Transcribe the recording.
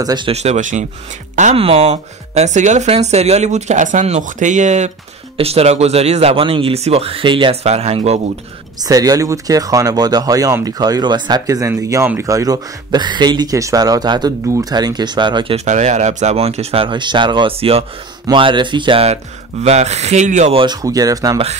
ازش داشته باشیم. اما سریال Friends سریالی بود که اصلا نقطه اشتراک گذاری زبان انگلیسی با خیلی از فرهنگا بود. سریالی بود که خانواده های آمریکایی رو و سبک زندگی آمریکایی رو به خیلی کشورها، تا حتی دورترین کشورها، کشورهای عرب زبان، کشورهای شرق آسیا معرفی کرد و خیلی باهاش خو گرفتن و.